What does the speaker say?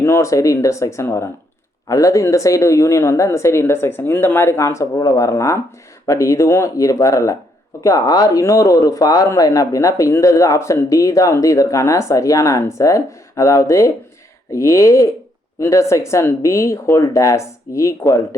இன்னொரு side intersection வரணும். அல்லது இந்த சைடு யூனியன் வந்தால் இந்த சைடு இன்டர்செக்ஷன், இந்த மாதிரி கான்செப்ட் கூட வரலாம். பட் இதுவும் இது வரலை. ஓகே, ஆர் இன்னொரு ஒரு ஃபார்முலா என்ன அப்படின்னா, இப்போ இந்த இது ஆப்ஷன் டி தான் வந்து இதற்கான சரியான ஆன்சர். அதாவது A intersection B whole dash equal to.